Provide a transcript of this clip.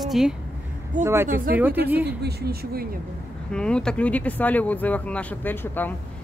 Давай ты вперед иди. Тут бы еще ничего и не было. Ну, так люди писали в отзывах на наш отель, что там.